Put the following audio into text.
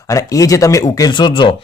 અને એ જે તમે ઉકેલ શોધશો.